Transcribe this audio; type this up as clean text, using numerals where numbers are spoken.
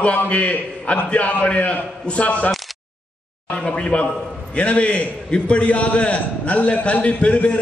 දරුවන්ගේ අධ්‍යාපනය උසස් වීම පිළිබඳව. எனவே இப்படியாக நல்ல கல்வி பெறுபேறு.